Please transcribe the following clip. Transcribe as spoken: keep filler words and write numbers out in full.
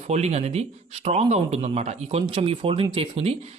Folding అనేది స్ట్రాంగ్గా ఉంటుందన్నమాట. ఈ కొంచెం ఈ ఫోల్డింగ్ చేసుకుని.